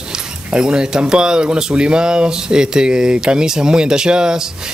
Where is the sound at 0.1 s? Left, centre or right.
Centre.